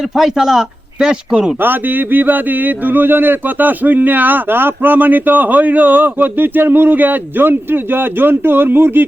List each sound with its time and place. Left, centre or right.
0.2 s speech: centre
2.1 s speech: right